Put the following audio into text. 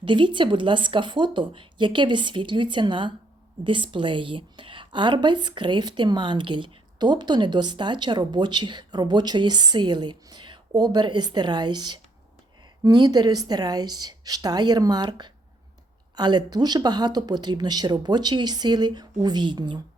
Дивіться, будь ласка, фото, яке висвітлюється на дисплеї. Arbeitskräftemangel, тобто недостача робочої сили. Oberösterreich, Niederösterreich, Steiermark. Але дуже багато потрібно ще робочої сили у Відню.